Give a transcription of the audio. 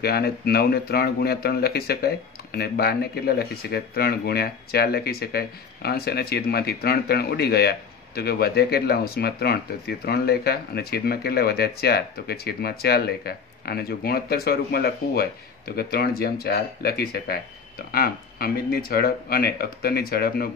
કે આને 9ને 3 ગુણ્યા 3 લખી શકાય અને 12ને કેટલા લખી શકાય? 3 ગુણ્યા 4 લખી શકાય. અંશ અને છેદમાંથી 3 3 ઉડી ગયા, તો કે વધે કેટલા અંશમાં? 3, તો તે 3 લખ્યા અને છેદમાં કેટલા વધ્યા? 4, તો કે છેદમાં 4 લખ્યા. અને જો ગુણોત્તર સ્વરૂપમાં લખવું હોય તો કે 3:4 લખી શકાય. તો આમ હમીદની ઝડપ અને અખ્તરની ઝડપનો